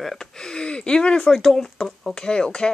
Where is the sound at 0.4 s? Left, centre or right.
Left.